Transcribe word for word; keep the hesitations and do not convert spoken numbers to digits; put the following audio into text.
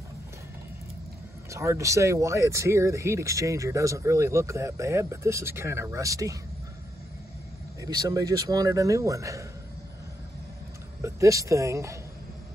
It's hard to say why it's here. The heat exchanger doesn't really look that bad, but this is kind of rusty. Maybe somebody just wanted a new one. But this thing